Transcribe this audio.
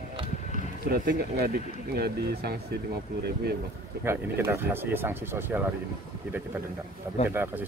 Berarti nggak disanksi 50.000 ya, Bang? Nggak, ini kita kasih sanksi sosial hari ini, tidak kita denda, tapi kita kasih.